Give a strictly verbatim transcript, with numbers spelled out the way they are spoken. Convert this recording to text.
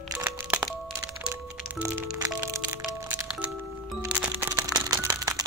(no speech)